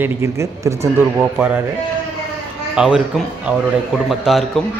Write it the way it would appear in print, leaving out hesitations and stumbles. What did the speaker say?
அடிக்கிறதுக்கு திருச்செந்தூர் போக போகிறாரு. அவருக்கும் அவருடைய குடும்பத்தாருக்கும்.